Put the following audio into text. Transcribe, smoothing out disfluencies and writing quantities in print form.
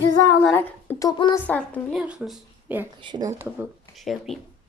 Ceza olarak topu nasıl attım biliyor musunuz? Bir dakika, şuradan topu şey yapayım.